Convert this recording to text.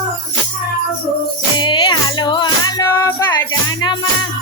જાવું છે. હાલો હાલો ભજનમાં.